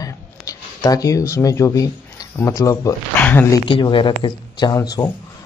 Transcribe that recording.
ताकि उसमें जो भी मतलब लीकेज वगैरह के चांस हो।